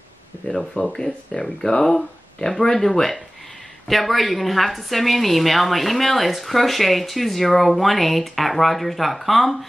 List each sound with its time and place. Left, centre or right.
0.5 s speech: centre